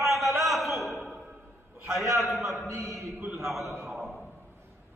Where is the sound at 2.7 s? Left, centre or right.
Right.